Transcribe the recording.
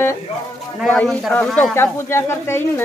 भाई, हम तो क्या पूजा करते ही।